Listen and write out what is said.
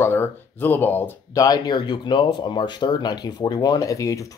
Brother, Willibald, died near Yukhnov on March 3, 1941, at the age of